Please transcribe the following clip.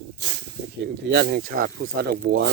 ในเขตอุทยานแห่งชาติภูสาดอกบัว